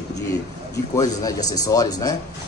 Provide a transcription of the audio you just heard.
De coisas, né? De acessórios, né?